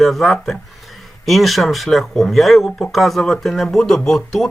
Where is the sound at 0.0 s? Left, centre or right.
Centre.